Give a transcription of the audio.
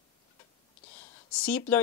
Seafloor.